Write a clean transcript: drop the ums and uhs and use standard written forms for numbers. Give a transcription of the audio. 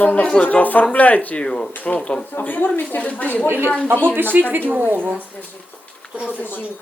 Он находится, оформляйте его. Что он там? Оформіть людину. Або пишіть відмову.